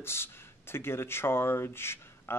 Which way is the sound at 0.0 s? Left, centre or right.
Left.